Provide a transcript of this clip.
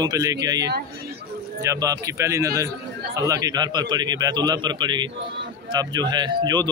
पे लेके आइए। जब आपकी पहली नज़र अल्लाह के घर पर पड़ेगी, बैतुल्लाह पर पड़ेगी, तब जो है जो।